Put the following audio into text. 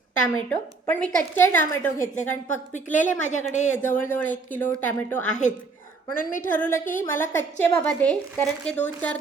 Tomato. पण मी कच्चे tomato घेतले, कारण पिकलेले माझ्याकडे जवळजवळ 1 किलो टॅमॅटो आहेत. म्हणून मी ठरवलं की मला कच्चे बाबा दे, कारण की 2-4.